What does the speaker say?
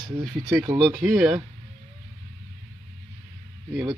If you take a look here, you look